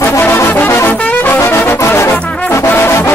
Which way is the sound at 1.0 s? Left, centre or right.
Left.